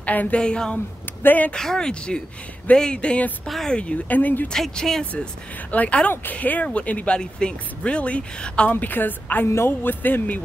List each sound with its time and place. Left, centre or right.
0.0 s a woman's voice: left
0.4 s speech: centre
1.2 s speech: left
1.5 s speech: centre
3.4 s speech: centre
3.7 s speech: centre
4.5 s speech: centre
5.1 s speech: left
8.7 s speech: left